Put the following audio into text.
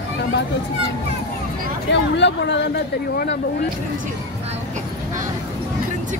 நான் பார்த்து வச்சுக்கேன். ஏன் உள்ளே போனாதான்டா தெரியும் நம்ம உள்ள. கிரிஞ்சு.